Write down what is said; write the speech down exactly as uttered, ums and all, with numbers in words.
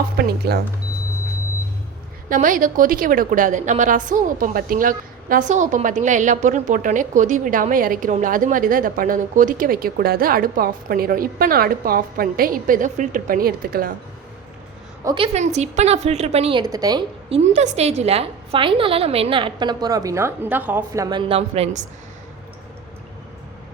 Of பண்ணிக்கலாம். நம்ம இதை கொதிக்க விடக்கூடாது. நம்ம ரசம் வைப்போம் பார்த்தீங்களா, ரசம் வைப்போம் பார்த்தீங்களா, எல்லா பொருளும் போட்டோன்னே கொதி விடாமல் இறக்கிறோம்ல, அது மாதிரி தான் இதை பண்ணணும். கொதிக்க வைக்கக்கூடாது. அடுப்பு ஆஃப் பண்ணிடுறோம். இப்போ நான் அடுப்பு ஆஃப் பண்ணிட்டேன். இப்போ இதை ஃபில்ட்ரு பண்ணி எடுத்துக்கலாம். ஓகே ஃப்ரெண்ட்ஸ், இப்போ நான் ஃபில்ட்ரு பண்ணி எடுத்துட்டேன். இந்த ஸ்டேஜில் ஃபைனலாக நம்ம என்ன ஆட் பண்ண போகிறோம் அப்படின்னா இந்த ஹாஃப் லெமன் தான் ஃப்ரெண்ட்ஸ்.